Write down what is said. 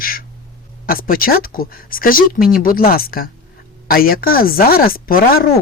А спочатку скажіть мені, будь ласка, а яка зараз пора року?